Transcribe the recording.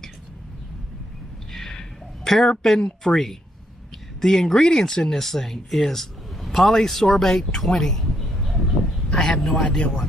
Paraben free. The ingredients in this thing is polysorbate 20. I have no idea what